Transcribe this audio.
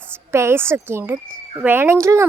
Space ഒക്കെ ഉണ്ട്. വേണമെങ്കിൽ.